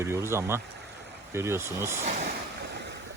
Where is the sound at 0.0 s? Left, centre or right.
Centre.